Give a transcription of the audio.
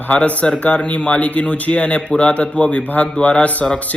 ભારત સરકારની માલિકીનું છે અને પુરાતત્વ વિભાગ દ્વારા સંરક્ષિત.